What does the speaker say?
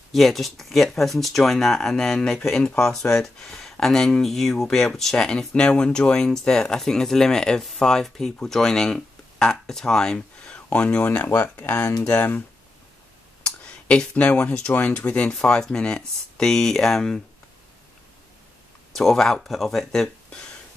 Yeah, just get the person to join that, and then they put in the password, and then you will be able to share. And if no one joins, there, I think there's a limit of 5 people joining at the time on your network, and if no one has joined within 5 minutes, the sort of output of it, the